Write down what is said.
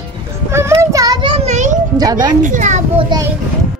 मम्मा ज्यादा नहीं, ज्यादा नहीं। खराब हो जाएगी।